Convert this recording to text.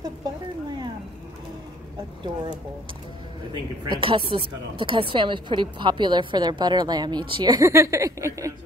The butter lamb. Adorable. I think The Kuss family is pretty popular for their butter lamb each year.